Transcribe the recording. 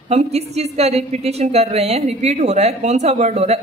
हम किस चीज़ का रिपीटेशन कर रहे हैं, रिपीट हो रहा है, कौन सा वर्ड हो रहा है,